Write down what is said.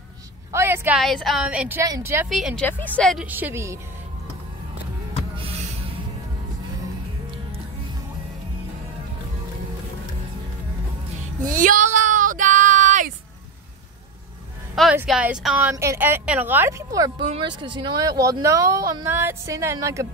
Oh yes, guys. And Jeffy said shibby. YOLO, guys! Oh yes, guys. And a lot of people are boomers because you know what? Well, no, I'm not saying that in like a